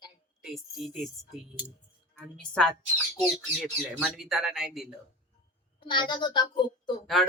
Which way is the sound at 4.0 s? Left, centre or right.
Centre.